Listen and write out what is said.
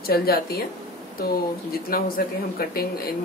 चल जाती हैं। तो जितना हो सके हम कटिंग इन।